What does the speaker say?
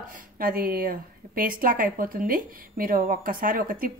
అది పేస్ట్ లాగా అయిపోతుంది. మీరు ఒక్కసారి ఒక తిప్పు.